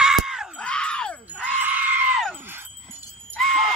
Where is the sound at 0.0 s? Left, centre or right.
Centre.